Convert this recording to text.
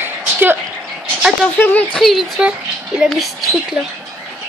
Que... Attends, fais mon tri vite fait. Il a mis ce truc là.